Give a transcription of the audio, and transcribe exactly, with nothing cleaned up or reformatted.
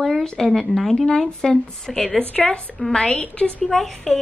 and ninety-nine cents. Okay, this dress might just be my favorite.